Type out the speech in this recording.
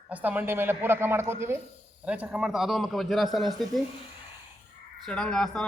ಹಸ್ತ ಮಂಡಿ ಮೇಲೆ ಪೂರಕ ಮಾಡ್ಕೋತೀವಿ. ರೇಚಕ ಮಾಡ್ತಾ ಅಧೋಮುಖ ವಜ್ರಾಸನ ಸ್ಥಿತಿ, ಷಡಂಗಾಸನ.